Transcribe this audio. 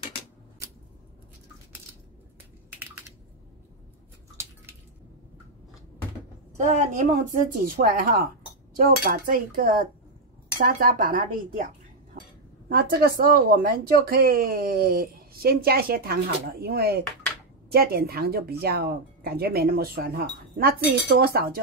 这柠檬汁挤出来哈，就把这个渣渣把它滤掉。那这个时候我们就可以先加一些糖好了，因为加点糖就比较感觉没那么酸哈。那至于多少就。